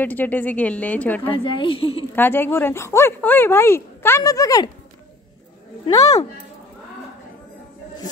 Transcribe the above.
छोटे छोटे से खेल ले, छोटा खा जाएगी वो। ओए ओए भाई, कान मत पकड़। नो।